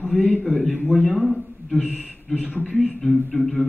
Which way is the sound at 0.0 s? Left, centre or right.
Left.